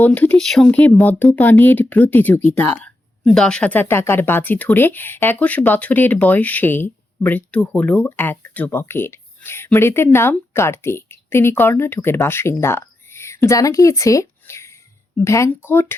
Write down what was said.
বন্ধুদের সঙ্গে মদ্যপানের প্রতিযোগিতা। 10,000 টাকার বাজি ধরে 21 বছরের বয়সে মৃত্যু হল এক যুবকের। মৃতের নাম কার্তিক, তিনি কর্ণাটকের বাসিন্দা। জানা গিয়েছে, ভ্যাঙ্কট।